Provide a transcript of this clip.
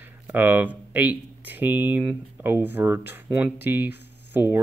of 18 over 24.